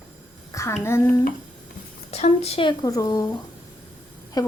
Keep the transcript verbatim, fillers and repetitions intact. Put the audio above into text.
간은 참치액으로.